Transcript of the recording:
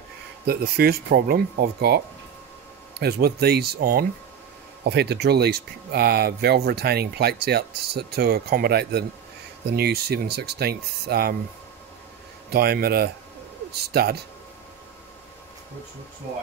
The first problem I've got is with these on, I've had to drill these valve retaining plates out to accommodate the new 7/16 diameter stud, which looks like.